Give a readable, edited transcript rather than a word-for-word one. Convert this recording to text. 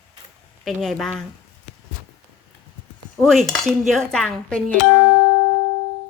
เป็นไงบ้าง อุ้ย ชิมเยอะจัง เป็นไงบ้าง